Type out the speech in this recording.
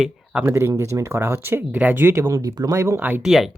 আপনাদের এঙ্গেজমেন্ট করা হচ্ছে, গ্র্যাজুয়েট এবং ডিপ্লোমা এবং আইটিআই।